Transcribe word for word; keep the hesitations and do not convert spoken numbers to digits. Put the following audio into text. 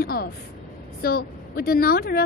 Off. So we do not.